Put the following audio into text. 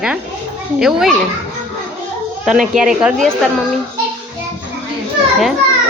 હા, એવું હોય ને? તને ક્યારે કરી દઈશ તાર મમ્મી? હે?